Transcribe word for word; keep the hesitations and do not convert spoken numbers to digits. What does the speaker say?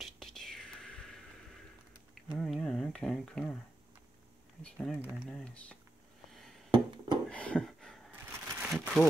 Oh yeah, okay, cool. Rice vinegar, nice. Oh, cool.